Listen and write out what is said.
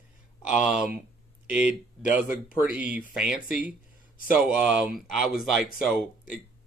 It does look pretty fancy. So I was like,